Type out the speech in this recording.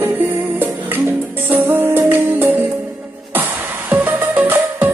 हम संवरने लगे।